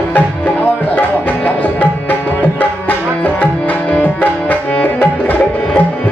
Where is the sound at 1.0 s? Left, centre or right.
Left.